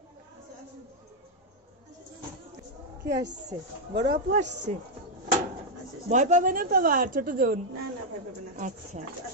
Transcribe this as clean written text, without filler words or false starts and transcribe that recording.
কে আসছে? বড় আপু আসছে। ভয় পাবে না তো আবার ছোট জন? না না, ভয় পাবে না। আচ্ছা।